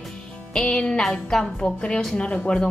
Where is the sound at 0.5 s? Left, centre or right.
Left.